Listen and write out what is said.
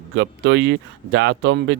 বিজ্ঞপ্তি óiye, jatom.